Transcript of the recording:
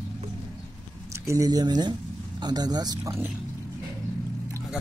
ये ले लिया मैंने आधा ग्लास पानी। अगर।